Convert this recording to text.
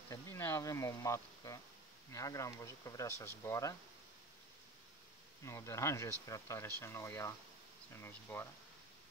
Bine, avem o matcă neagră, am văzut că vrea să zboare. Nu o deranjez prea tare să nu o ia, să nu zboare.